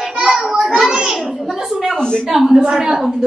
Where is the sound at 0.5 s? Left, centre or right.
Centre.